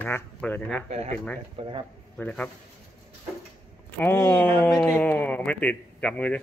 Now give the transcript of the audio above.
นะเปิดเลยนะ เปิด ติดไหม เปิดแล้วครับ เปิดเลยครับ โอ้ นี่ครับไม่ติด ไม่ติดจับมือเลย